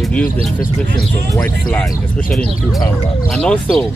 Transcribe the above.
Reduce the infestations of whitefly, especially in cucumber. And also,